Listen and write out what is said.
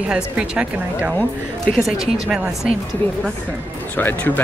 Has pre-check and I don't because I changed my last name to be a Bruckner. So I had two